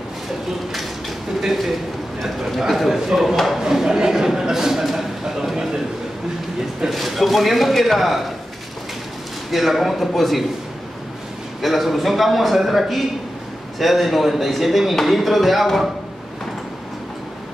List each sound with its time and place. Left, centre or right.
1.4 s a man's voice: centre
3.6 s speech: centre
6.9 s speech: centre
9.5 s a man's voice: centre
11.6 s a man's voice: centre